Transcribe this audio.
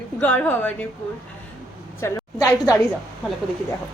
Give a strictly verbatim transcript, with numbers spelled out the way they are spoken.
গড় ভবানীপুর। চলো, যা একটু দাঁড়িয়ে যাও, ভালো করে দেখি দেখো।